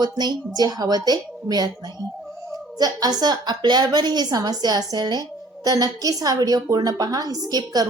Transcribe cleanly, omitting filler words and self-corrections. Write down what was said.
होत नाही, जे हवं ते मिळत नाही. जर असं आपल्यावर ही समस्या असेल तर नक्कीच हा व्हिडिओ पूर्ण पहा, स्किप करू.